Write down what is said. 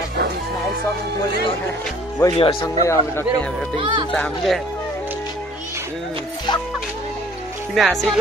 बिचमा आइसक्यौँ फेरि बहिनीहरूसँगै। अब टक्कै यहाँ फोटो खिचिन्छ हामीले। किन हाँसेको?